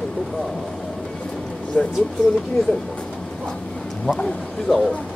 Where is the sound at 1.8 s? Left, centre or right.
Left.